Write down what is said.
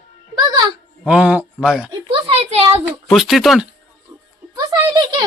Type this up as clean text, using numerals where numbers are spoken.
बघा. हो, बघा. पुसायचंय अजून. पुसती तोंड. पुसायले की.